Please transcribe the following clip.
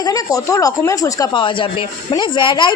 এখানে কত রকমের ফুচকা পাওয়া যাবে, মানে ভ্যারাইটি।